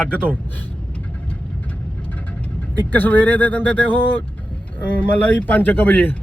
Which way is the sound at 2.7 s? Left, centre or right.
Left.